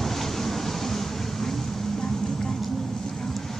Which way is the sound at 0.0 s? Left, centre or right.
Centre.